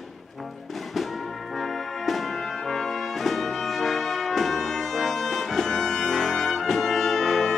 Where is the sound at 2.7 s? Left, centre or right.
Centre.